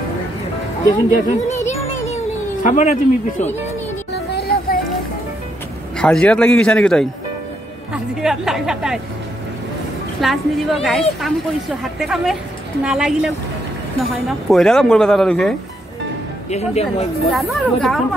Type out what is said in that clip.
দিয়াচোন, দিয়াচোন। চাবা না তুমি পিছত। হাজিৰাত লাগি গৈছা নেকি তই? হাজিৰাত লগা নাই। লাজ নিদিব গাইজ, কাম কৰিছো, হাতে কামে নালাগিলে নহয় ন। পহিলা কাম কৰিব তাত দেখে। দিয়াচোন দিয়া, মই জানো আৰু গাঁৱৰ।